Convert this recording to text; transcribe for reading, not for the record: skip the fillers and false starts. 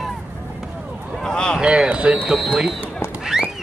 Pass incomplete.